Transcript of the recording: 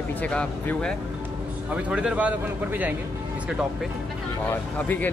पीछे का व्यू है। अभी थोड़ी देर बाद अपन ऊपर भी जाएंगे इसके टॉप पे, और अभी के।